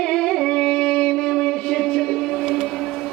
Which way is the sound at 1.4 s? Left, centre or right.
Centre.